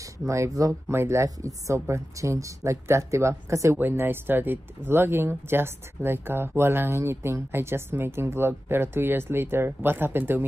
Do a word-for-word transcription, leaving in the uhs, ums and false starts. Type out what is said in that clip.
My vlog, my life is sobrang change like that, diba? Kasi when I started vlogging, just like uh, walang anything, I just making vlog. Pero two years later, what happened to me?